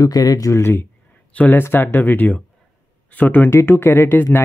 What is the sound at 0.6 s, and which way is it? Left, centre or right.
Speech, left.